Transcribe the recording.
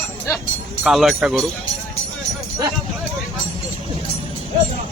কালো একটা গরু।